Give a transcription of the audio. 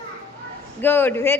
Good, very.